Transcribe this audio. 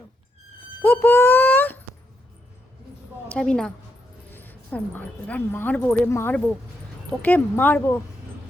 পুপু যাবি না, এবার মারবো, এবার মারবো রে, মারবো ওকে, মারবো।